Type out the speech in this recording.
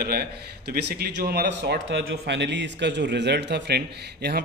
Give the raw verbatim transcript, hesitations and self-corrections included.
रहा है। तो बेसिकली जो हमारा शॉट था, जो फाइनली इसका जो रिजल्ट था फ्रेंड, यहाँ।